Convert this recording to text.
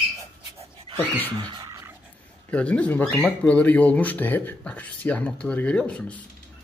Bakın şimdi. Gördünüz mü? Bakın bak buraları yolmuştu hep. Bak şu siyah noktaları görüyor musunuz?